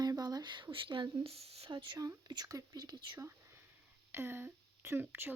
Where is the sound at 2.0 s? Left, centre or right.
Right.